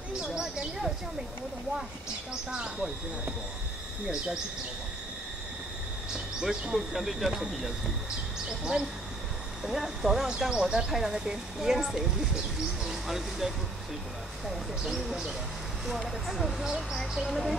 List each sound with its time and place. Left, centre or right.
0.2 s a sound: centre
2.5 s speech: centre
6.1 s speech: centre
8.5 s speech: centre
14.5 s speech: centre